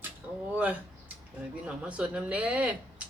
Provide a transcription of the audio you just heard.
โอ้ย ให้พี่น้องมาสดน้ำเด้